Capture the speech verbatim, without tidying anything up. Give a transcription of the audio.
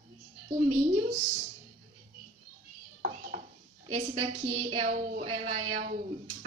O Minions. Esse daqui é o, ela é o,